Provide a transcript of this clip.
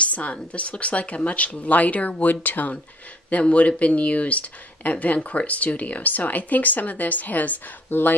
Sun. This looks like a much lighter wood tone than would have been used at Vancourt Studio. So I think some of this has light.